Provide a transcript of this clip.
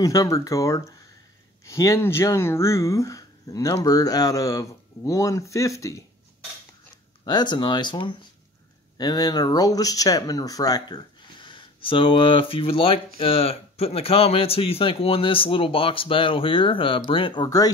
Numbered card. Hyun Jung Ryu, numbered out of 150. That's a nice one. And then a Aroldis Chapman refractor. So if you would like, put in the comments who you think won this little box battle here, Brent or Grayson.